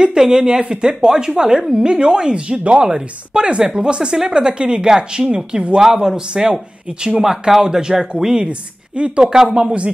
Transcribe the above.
Item NFT pode valer milhões de dólares. Por exemplo, você se lembra daquele gatinho que voava no céu e tinha uma cauda de arco-íris e tocava uma